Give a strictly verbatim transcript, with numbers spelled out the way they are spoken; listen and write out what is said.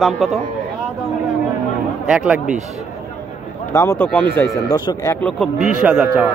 দাম কত? এক লাখ বিশ। দামও তো কমই চাইছেন দর্শক, এক লক্ষ বিশ হাজার চাওয়া।